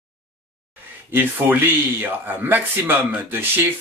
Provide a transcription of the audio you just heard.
Il faut lire un maximum de chiffres.